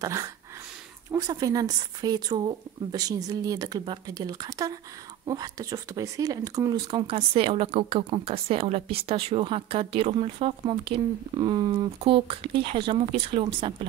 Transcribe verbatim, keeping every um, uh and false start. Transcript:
وصافي هنا صفيتو باش ينزل لي داك الباقي ديال القطر وحطيته في طبيسيل. عندكم لوز concassé اولا كاوكاو concassé اولا pistachio هكا ديروه من الفوق، ممكن كوك، اي حاجة، ممكن تخليهم simple.